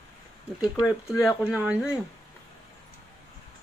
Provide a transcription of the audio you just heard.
Nagkikrave tuloy ako ng ano eh.